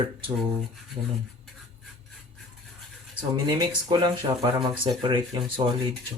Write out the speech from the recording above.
So, ganun. So, minimix ko lang siya para mag-separate yung solid.